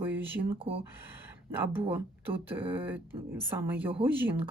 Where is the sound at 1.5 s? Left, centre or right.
Centre.